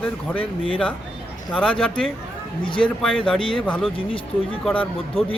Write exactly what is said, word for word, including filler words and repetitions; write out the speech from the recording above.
ঘরের মেয়েরা তারা যাতে নিজের পায়ে দাঁড়িয়ে ভালো জিনিস তৈরি করার মধ্য দিয়ে।